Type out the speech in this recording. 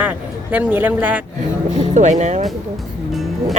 เล่มนี้เล่มแรก สวยนะ